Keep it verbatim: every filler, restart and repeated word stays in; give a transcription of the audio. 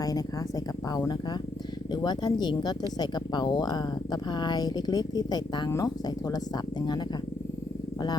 นะคะ ใส่กระเป๋านะคะ หรือว่าท่านหญิงก็จะใส่กระเป๋าตะพายเล็กๆ ที่ใส่ตังเนาะใส่โทรศัพท์อย่างนั้นนะคะ เวลา